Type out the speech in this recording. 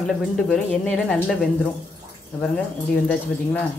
நல்லா வெந்து போயிடும், எண்ணெயில் நல்லா வெந்துடும். இதை பாருங்கள் எப்படி வெந்தாச்சு பார்த்தீங்களா?